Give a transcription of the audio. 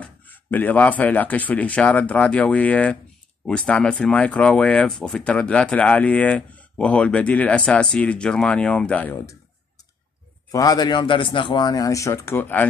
بالإضافة إلى كشف الإشارة الراديوية، ويستعمل في المايكروويف وفي الترددات العالية، وهو البديل الأساسي للجرمانيوم دايود. فهذا اليوم درسنا اخواني عن.